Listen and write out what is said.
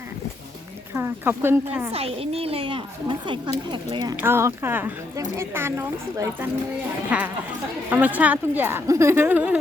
ค่ะ ขอบคุณค่ะ ใส่ไอ้นี่เลยอ่ะมันใส่คอนแทคเลยอ่ะ อ๋อค่ะ ยังไอ้ตาน้องสวยจังเลยอ่ะ ค่ะ ธรรมชาติทุกอย่าง